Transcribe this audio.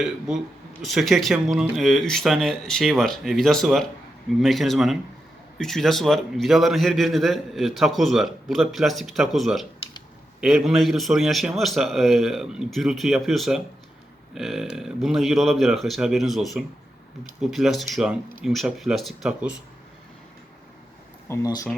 Bu sökerken bunun 3 tane şeyi var, vidası var mekanizmanın. 3 vidası var. Vidaların her birinde de takoz var. Burada plastik bir takoz var. Eğer bununla ilgili sorun yaşayan varsa, gürültü yapıyorsa bununla ilgili olabilir arkadaşlar, haberiniz olsun. Bu plastik şu an yumuşak plastik takoz. Ondan sonra.